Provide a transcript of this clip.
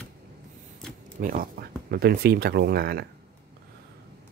ไม่ออกว่ะ มันเป็นฟิล์มจากโรงงานอะ